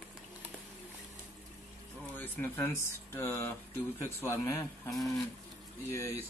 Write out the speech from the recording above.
तो इसमें friends tubifex वार में हम ये इस